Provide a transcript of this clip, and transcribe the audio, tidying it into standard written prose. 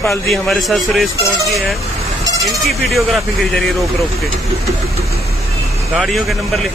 पाल जी हमारे साथ सुरेश कौर जी हैं, इनकी वीडियोग्राफी करी जा रही है रोक रोक के, गाड़ियों के नंबर लिख।